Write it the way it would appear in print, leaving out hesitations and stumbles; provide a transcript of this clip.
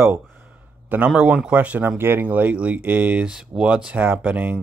So, the number one question I'm getting lately is what's happening